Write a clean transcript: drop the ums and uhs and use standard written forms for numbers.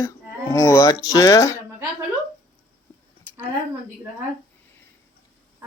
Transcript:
હું વાત છે? કા ભલું? હાલ હાલ, મારો દીકરો, હાલ.